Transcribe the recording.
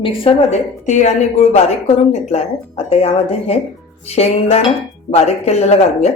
मिक्सरमध्ये तीळ आणि गूळ बारीक करून घेतला आहे. आता यामध्ये हे शेंगदाणा बारीक केलेला घालूया.